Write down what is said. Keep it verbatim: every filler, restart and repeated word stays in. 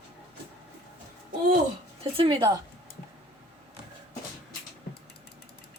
오, 됐습니다.